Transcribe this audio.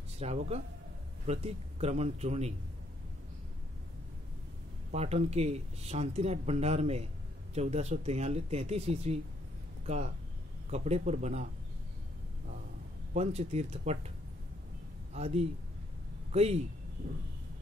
श्रावक प्रतिक्रमण चूर्णी। पाटन के शांतिनाथ भंडार में 1433 ईस्वी का कपड़े पर बना पंचतीर्थ पट आदि कई।